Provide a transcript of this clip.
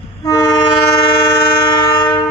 (no speech)